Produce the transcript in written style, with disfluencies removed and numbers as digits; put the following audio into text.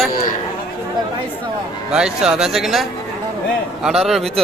2200। বেচা কিনা 18-র ভিতর।